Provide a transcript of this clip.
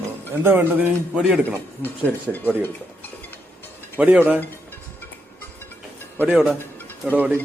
എന്താ വേണ്ടത്? വടിയെടുക്കണം. ശരി ശരി, വടിയെടുക്കാം. വടി എവിടെ? വടി എവിടെ? എവിടെ വടി?